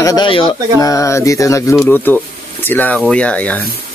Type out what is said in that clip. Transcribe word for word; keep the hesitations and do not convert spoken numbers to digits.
Kadayo na dito nagluluto sila kuya, ayan.